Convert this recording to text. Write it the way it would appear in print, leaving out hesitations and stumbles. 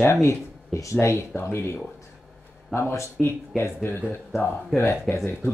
Semmit, és leitta a milliót. Na most itt kezdődött a következő.